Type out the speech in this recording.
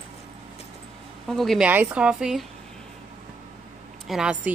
I'm gonna get me iced coffee, and I'll see.